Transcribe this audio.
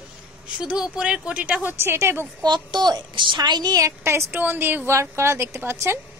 শুধু উপরের কোটিটা হচ্ছে এটা, এবং কত শাইনি একটা স্টোন দিয়ে ওয়ার্ক করা দেখতে পাচ্ছেন।